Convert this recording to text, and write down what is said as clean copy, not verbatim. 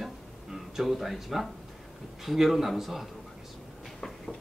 저것도 아니지만 두 개로 나눠서 하도록 하겠습니다.